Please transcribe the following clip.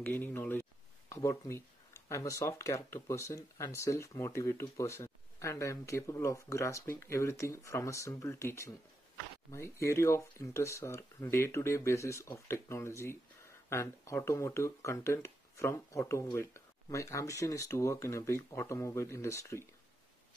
Gaining knowledge. About me, I'm a soft character person and self-motivated person, and I am capable of grasping everything from a simple teaching. My area of interests are day-to-day basis of technology and automotive content from automobile. My ambition is to work in a big automobile industry.